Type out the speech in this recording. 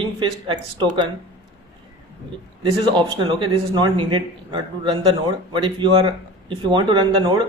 Huggingface access token. This is optional, okay, this is not needed to run the node, but if you want to run the node,